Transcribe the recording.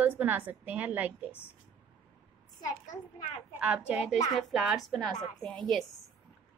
बना सकते हैं like this. Circles बना सकते। आप चाहें तो इसमें फ्लावर्स बना सकते हैं। यस।